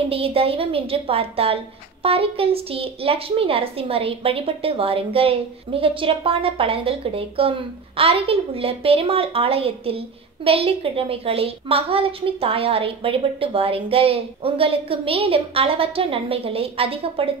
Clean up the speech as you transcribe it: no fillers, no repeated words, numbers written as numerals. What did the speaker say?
வேண்டிய தெய்வம் என்று பார்த்தால் பரிக்கல் ஸ்ரீ லக்ஷ்மி நரசிம்மரை வழிபட்டு வாருங்கள். மிகச் சிறப்பான பலன்கள் கிடைக்கும். அருகில் உள்ள பெருமாள் ஆலயத்தில் வெள்ளிக்கிழமைகளில் மகாலட்சுமி தாயாரை வழிபட்டு வாருங்கள். உங்களுக்கு மேலும் அளவற்ற நன்மைகளை அதிகப்படுத்த.